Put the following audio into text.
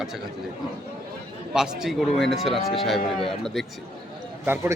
কাছাকাছি যেতে হবে। পাঁচটি গরু এনেছেন আজকে সাহেব আলী ভাই, আমরা দেখছি। তারপরে।